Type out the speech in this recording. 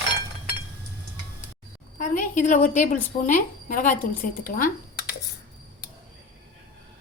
பாருங்கள், இதில் ஒரு டேபிள் ஸ்பூனு மிளகாய்த்தூள் சேர்த்துக்கலாம்.